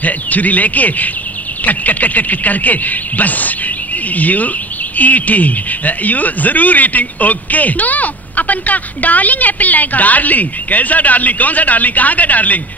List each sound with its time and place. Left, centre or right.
0.0 s speech: left